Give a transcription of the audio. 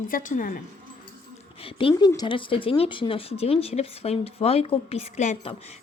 Zaczynamy. Pingwin Czaroś codziennie przynosi 9 ryb swoim dwojgu pisklętom.